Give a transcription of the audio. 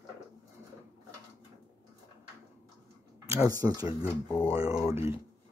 That's such a good boy, Odie.